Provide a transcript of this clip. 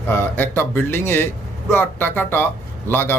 একটা বিল্ডিংয়ে পুরো টাকাটা লাগা।